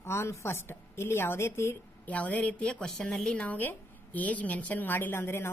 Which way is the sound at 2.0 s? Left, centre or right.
Left.